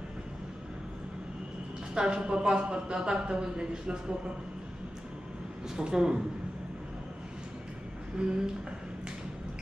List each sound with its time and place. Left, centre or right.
2.0 s a woman's voice: right
5.8 s a woman's voice: centre
8.2 s a woman's voice: right